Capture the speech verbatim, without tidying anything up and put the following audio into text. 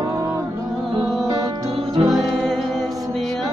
Solo tuyo es mi.